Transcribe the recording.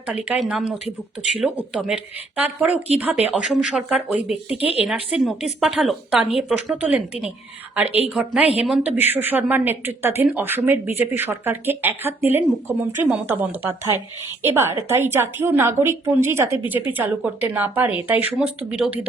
তালিকায় নাম নথিভুক্ত ছিল উত্তমের। তারপরেও কিভাবে অসম সরকার ওই ব্যক্তিকে এনআরসির নোটিশ পাঠালো তা নিয়ে প্রশ্ন তোলেন তিনি। আর এই ঘটনায় হিমন্ত বিশ্ব শর্মার নেতৃত্বাধীন অসমের বিজেপি সরকারকে একহাত নিলেন মুখ্যমন্ত্রী মমতা বন্দ্যোপাধ্যায়। এবার তাই জাতীয় নাগরিক পঞ্জি যাতে বিজেপি চালু করতে না পারে, তাই সমস্ত বিরোধী।